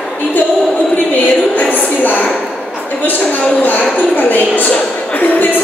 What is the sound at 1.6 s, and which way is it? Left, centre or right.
A man's voice, left.